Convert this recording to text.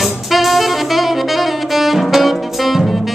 (no speech)